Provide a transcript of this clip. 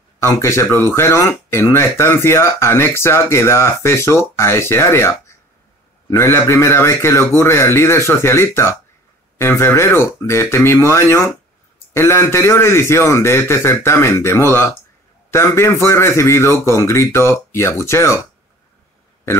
Aunque se produjeron en una estancia anexa que da acceso a ese área. No es la primera vez que le ocurre al líder socialista. En febrero de este mismo año, en la anterior edición de este certamen de moda, también fue recibido con gritos y abucheos. En